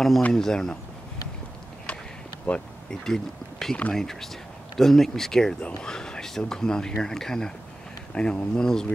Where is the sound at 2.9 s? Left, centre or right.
Centre.